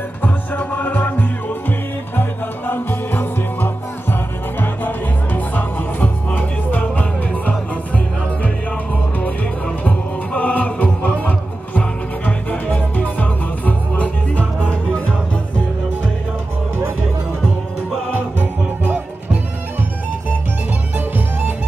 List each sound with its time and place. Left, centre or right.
0.2 s music: left
9.8 s music: left
18.1 s music: right